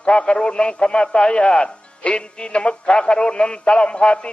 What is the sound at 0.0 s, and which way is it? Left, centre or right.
A man's voice, left.